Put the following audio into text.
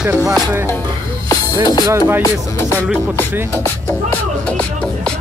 Interfase de Ciudad Valles, San Luis Potosí.